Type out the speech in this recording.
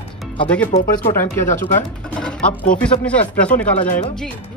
अब देखिए प्रॉपर इसको टाइम किया जा चुका है। अब कॉफी से अपने से एस्प्रेसो निकाला जाएगा। जी।